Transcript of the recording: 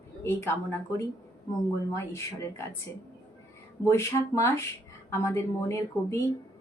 এই কামনা করি মঙ্গলময় ঈশ্বরের কাছে। বৈশাখ মাস আমাদের মনের কবি।